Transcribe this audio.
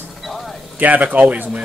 Gavok always wins.